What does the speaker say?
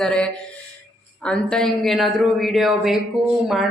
ಅಂತ ನಿಮ್ಗೇನಾದರೂ ವೀಡಿಯೋ ಬೇಕು ಮಾಡಿ.